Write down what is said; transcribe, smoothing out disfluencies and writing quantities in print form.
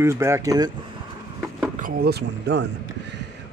Back in it. Call this one done.